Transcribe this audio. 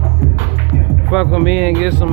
Fuck with me and get some.